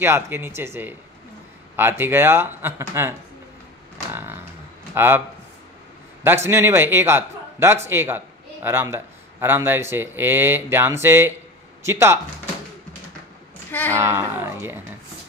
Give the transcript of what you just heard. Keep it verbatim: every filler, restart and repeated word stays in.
के हाथ के नीचे से हाथी गया। हाँ, अब दक्ष नहीं नहीं भाई, एक हाथ दक्ष, एक हाथ आरामदायक आरामदायक से, ए ध्यान से, चीता। हाँ ये है।